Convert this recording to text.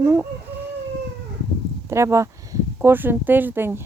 Ну, треба кожен тиждень.